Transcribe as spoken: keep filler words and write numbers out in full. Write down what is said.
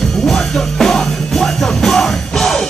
What the fuck? What the fuck? Oh!